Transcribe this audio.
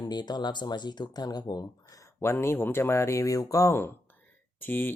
นดีต้อนรับสมาชิกทุกท่านครับผม วันนี้ผมจะมารีวิวกล้อง T.